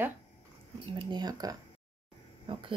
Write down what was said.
บัดนี้เฮาก็เอาเค